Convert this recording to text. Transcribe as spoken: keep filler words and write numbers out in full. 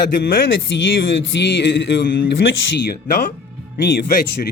Мене цієї, цієї е, е, вночі, да? Ні, ввечері.